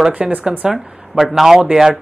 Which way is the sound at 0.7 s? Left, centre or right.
Centre.